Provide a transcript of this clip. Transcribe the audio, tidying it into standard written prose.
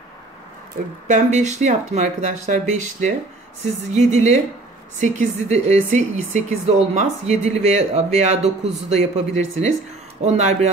Ben beşli yaptım arkadaşlar. Beşli. Siz yedili, sekizli de, sekizli olmaz. Yedili veya dokuzlu da yapabilirsiniz. Onlar biraz